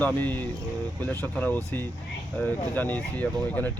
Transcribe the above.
আমি কৈলাসহর থানার ওসি কে জানিয়েছি এবং এখানে।